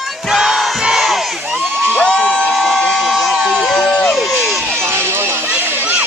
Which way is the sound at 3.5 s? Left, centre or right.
Centre.